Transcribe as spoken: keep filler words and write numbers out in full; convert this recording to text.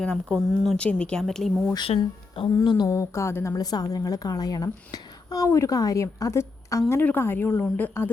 നമുക്കൊന്നും ചിന്തിക്കാൻ പറ്റില്ല. ഇമോഷൻ ഒന്നും നോക്കാതെ നമ്മൾ സാധനങ്ങൾ കളയണം. ആ ഒരു കാര്യം, അത് അങ്ങനൊരു കാര്യമുള്ളതു കൊണ്ട് അത്.